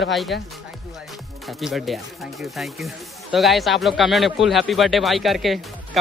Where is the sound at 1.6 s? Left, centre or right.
Centre.